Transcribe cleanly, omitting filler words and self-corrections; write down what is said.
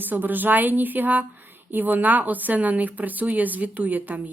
Соображає ніфіга, і вона оце на них працює, звітує там.